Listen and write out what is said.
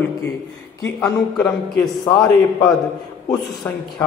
के कि अनुक्रम के सारे पद उस संख्या।